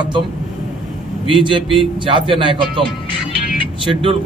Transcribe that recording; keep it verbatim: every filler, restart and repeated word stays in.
BJP జాతీయ నాయకత్వం schedule.